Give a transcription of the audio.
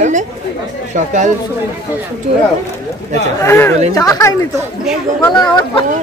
সকাল চা খাইনি তো।